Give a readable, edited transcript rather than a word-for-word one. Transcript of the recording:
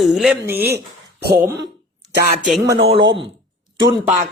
สือเล่มนี้ ผมจ่าเจ๋งมโนรม จุนปาก